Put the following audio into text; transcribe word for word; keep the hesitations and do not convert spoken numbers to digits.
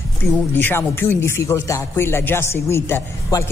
Più, diciamo, più in difficoltà, quella già seguita qualche